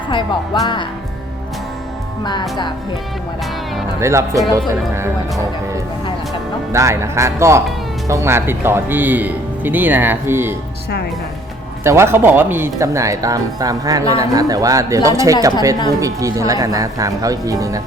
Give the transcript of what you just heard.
ใครบอกว่ามาจากเพจภูมิดา ได้รับส่วนลดด้วยนะฮะ ด้วย โอเค เดี๋ยวขึ้นไว้ให้ละกันเนาะ ได้นะคะ ก็ต้องมาติดต่อที่นี่นะฮะที่ ใช่ค่ะ แต่ว่าเขาบอกว่ามีจำหน่ายตามห้างด้วยนะฮะแต่ว่าเดี๋ยวต้องเช็คกับ Facebook อีกทีหนึ่งแล้วกันนะ ถามเขาอีกทีหนึ่งนะ